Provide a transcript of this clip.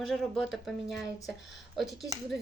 Може, робота поміняється. От якісь будуть.